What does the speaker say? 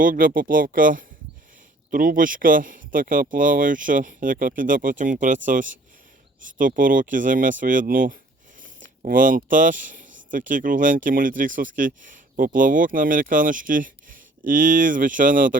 Для поплавка, трубочка така плаваюча, яка піде потім упреться ось в стопорок і займе своє дно. Вантаж, такий кругленький молітріксовський поплавок на американочці. І, звичайно,